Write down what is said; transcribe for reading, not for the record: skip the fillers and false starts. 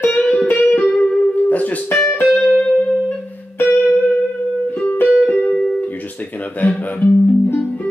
That's just, you're just thinking of that.